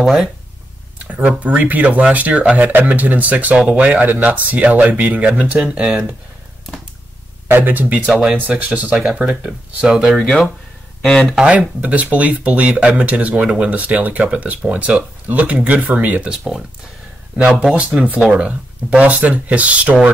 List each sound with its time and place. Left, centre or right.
0.0 s speech: centre
0.9 s speech: right
5.6 s speech: centre
7.4 s speech: right
8.1 s speech: centre
8.4 s speech: right
9.8 s speech: centre
10.1 s speech: centre
11.8 s speech: right
16.2 s speech: centre
18.3 s speech: right